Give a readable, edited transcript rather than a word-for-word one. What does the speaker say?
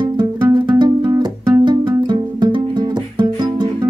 (no speech)